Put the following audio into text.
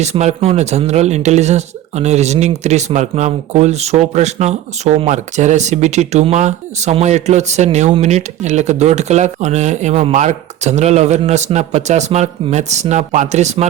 30 માર્કનું અને general intelligence અને reasoning 30 માર્કનું, આમ કુલ 100 પ્રશ્ન, 100 માર્ક. જ્યારે સીબીટી 2માં સમય એટલો જ છે, 90 મિનિટ, એટલે કે દોઢ કલાક, અને એમાં માર્ક જનરલ અવેરનેસના 50 માર્ક, મેથ્સના 35 માર્ક.